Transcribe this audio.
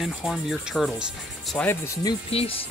Harm your turtles. So I have this new piece.